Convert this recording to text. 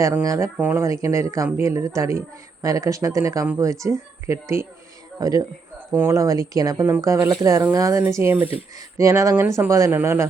ഇറങ്ങാതെ പോള വലിക്കേണ്ട ഒരു കമ്പി ഒരു തടി മരക്കഷ്ണത്തിന്റെ കമ്പ് വെച്ച് കെട്ടി അവർ പോള വലിക്കുകയാണ്. അപ്പം നമുക്ക് ആ വെള്ളത്തിൽ ഇറങ്ങാതെ തന്നെ ചെയ്യാൻ പറ്റും. ഞാനതങ്ങനെ സംഭവം തന്നെയാണ് കേട്ടോ.